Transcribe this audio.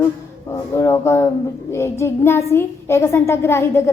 ఒక జిజ్ఞాసి ఏకసంతగ్రాహి దగ్గర.